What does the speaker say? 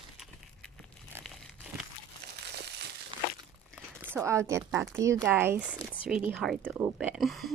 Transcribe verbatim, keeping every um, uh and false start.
So I'll get back to you guys. It's really hard to open.